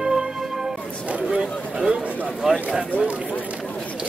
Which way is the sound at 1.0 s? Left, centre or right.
Right.